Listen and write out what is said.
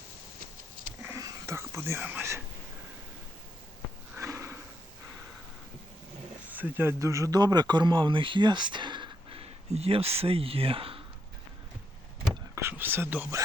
Так, подивимось. Сидять дуже добре, корма в них є. Є, все є. Так що все добре.